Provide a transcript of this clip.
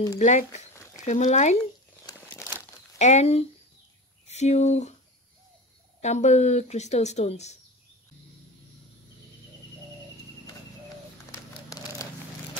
Black tourmaline and few tumble crystal stones.